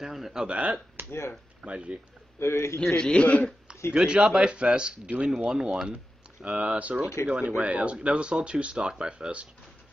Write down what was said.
Down. Oh, that? Yeah. My G. Your G? Good job by Fesk doing 1-1. So it really could go any way. That was a solid 2 stock by Fesk.